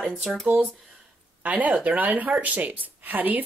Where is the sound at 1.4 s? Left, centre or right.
Right.